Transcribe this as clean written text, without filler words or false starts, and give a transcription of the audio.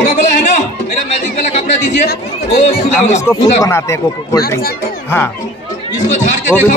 Coca है ना, मेरा मैजिक वाला कपड़ा दीजिए। वो हम इसको फुल बनाते हैं कोल्ड ड्रिंक। हाँ, इसको झाड़ के। वो भी।